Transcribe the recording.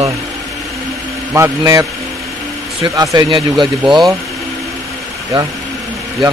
Magnet switch AC-nya juga jebol ya. Yang